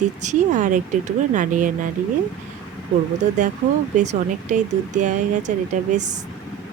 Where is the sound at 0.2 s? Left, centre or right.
Right.